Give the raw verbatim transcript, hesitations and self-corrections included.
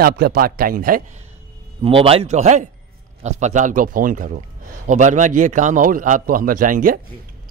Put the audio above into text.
आपके पास टाइम है, मोबाइल तो है, अस्पताल को फ़ोन करो। और वर्मा जी, ये काम और आपको हम बताएंगे।